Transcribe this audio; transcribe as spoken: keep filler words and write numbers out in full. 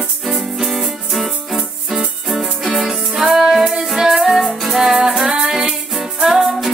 The stars align.